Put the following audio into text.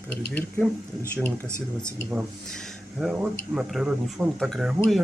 Перевірки лічильника C22. От на природній фон так реагує.